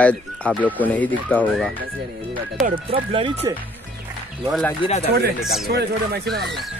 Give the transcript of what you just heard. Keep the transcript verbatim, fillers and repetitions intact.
शायद आप लोग को नहीं दिखता होगा। पूरा ब्लरी छे। लो लग ही रहा था। छोड़ दे छोड़ दे, मैं।